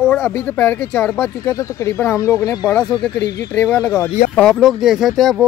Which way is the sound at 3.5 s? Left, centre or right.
Left.